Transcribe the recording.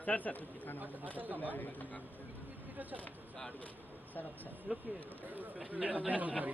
Sir sir. Sir ఒకసారి. Look.